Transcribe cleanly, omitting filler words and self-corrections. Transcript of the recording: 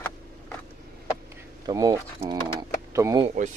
Тому ось.